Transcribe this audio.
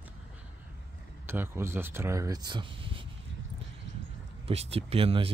Так вот застраивается постепенно.